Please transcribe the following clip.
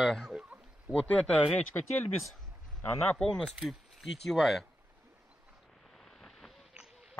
Вот эта речка Тельбис, она полностью питьевая.